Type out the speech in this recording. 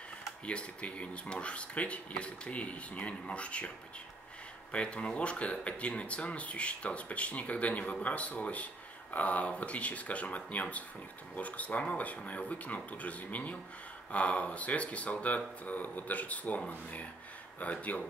Если ты ее не сможешь вскрыть, если ты из нее не можешь черпать. Поэтому ложка отдельной ценностью считалась, почти никогда не выбрасывалась. А в отличие, скажем, от немцев, у них там ложка сломалась, он ее выкинул, тут же заменил. А советский солдат, вот даже сломанные, делал.